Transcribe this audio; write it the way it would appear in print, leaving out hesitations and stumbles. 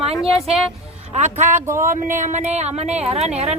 માન્ય છે. આખા ગોમને અમને હેરાન હેરાન.